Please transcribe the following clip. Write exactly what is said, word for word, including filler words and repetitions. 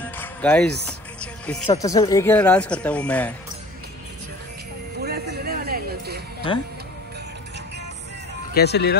Guys इससे अच्छा सिर्फ एक ही डांस करता है वो मैं। पूरे ऐसे लेने वाले एंगल से। हैं? कैसे लेना?